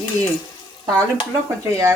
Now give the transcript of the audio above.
ఈ తాలింపులో కొంచెం.